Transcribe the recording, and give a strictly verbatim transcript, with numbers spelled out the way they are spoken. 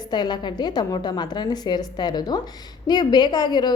ಇಲ್ಲ ಕಣ್ರಿ, ಟೊಮೊಟೊ ಮಾತ್ರನೇ ಸೇರಿಸ್ತಾ ಇರೋದು. ನೀವು ಬೇಕಾಗಿರೋ.